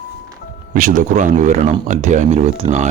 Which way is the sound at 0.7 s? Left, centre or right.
Right.